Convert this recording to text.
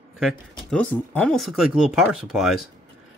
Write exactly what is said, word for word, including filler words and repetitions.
Okay, those almost look like little power supplies.